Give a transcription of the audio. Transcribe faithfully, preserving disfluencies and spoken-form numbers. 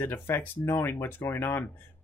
It affects knowing what's going on.